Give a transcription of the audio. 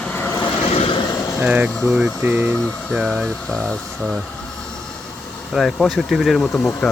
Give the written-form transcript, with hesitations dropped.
1 2 3 4 5 6, প্রায় 65 ফিটের মতো মুখটা।